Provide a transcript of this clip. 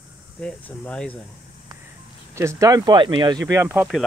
That's amazing. Just don't bite me, as you'll be unpopular.